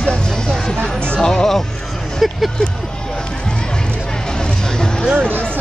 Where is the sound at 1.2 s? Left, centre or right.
Centre.